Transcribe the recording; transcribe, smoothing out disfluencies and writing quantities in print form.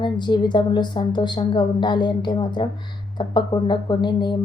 జీవితంలో సంతోషంగా ఉండాలి అంటే మాత్రం తప్పకుండా కొన్ని నియమాలు.